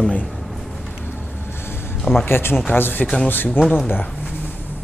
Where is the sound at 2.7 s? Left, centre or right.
Left.